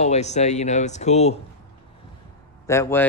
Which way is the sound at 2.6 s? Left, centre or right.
Centre.